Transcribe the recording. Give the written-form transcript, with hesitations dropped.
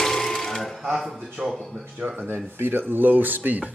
Add half of the chocolate mixture and then beat at low speed.